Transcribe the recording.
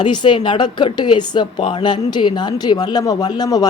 அதிசயம் நடக்கட்டும் ஏசப்பா. நன்றி நன்றி. வல்லம வல்லம.